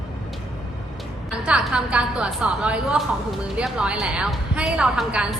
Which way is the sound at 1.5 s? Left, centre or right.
Centre.